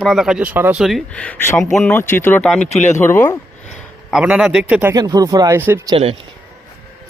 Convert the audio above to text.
আপনাদের কাছে সরাসরি সম্পূর্ণ চিত্রটা আমি তুলে ধরবো। আপনারা দেখতে থাকেন ফুরফুরা আইএসএফ চ্যানেল।